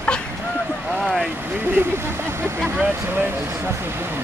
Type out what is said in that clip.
Hi, greetings. Congratulations.